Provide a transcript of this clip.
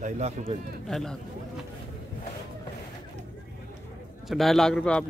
2.5 लाख रुपए। 2.5 लाख। अच्छा, 2.5 लाख रुपए आप।